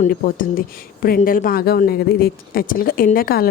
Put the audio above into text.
ఉండిపోతుంది. ఇప్పుడు ఎండలు బాగా ఉన్నాయి కదా, ఇది యాక్చువల్గా ఎండాకాలం.